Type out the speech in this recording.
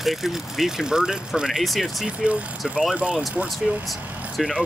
They can be converted from an ACFT field to volleyball and sports fields, to an